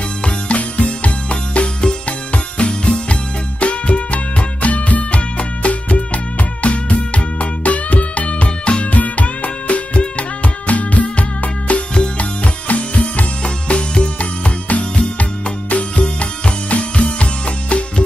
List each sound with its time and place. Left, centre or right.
0.2 s music: left
11.9 s music: left
12.6 s music: left